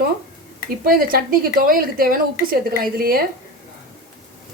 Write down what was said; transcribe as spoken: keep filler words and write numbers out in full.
இப்போ இந்த சட்னிக்கு துவையலுக்கு தேவையான உப்பு சேர்த்துக்கலாம் இதுலேயே.